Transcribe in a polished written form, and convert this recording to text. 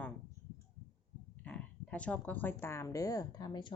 อง ถ้าชอบก็ค่อยตามเด้อ ถ้าไม่ชอบ